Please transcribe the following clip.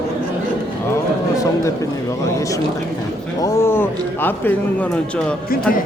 송 대표님 여가 계십니다. 앞에 있는 거는 저 한.